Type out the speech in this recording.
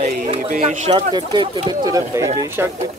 Baby shark, do, do, do, do, do, baby shark. Do.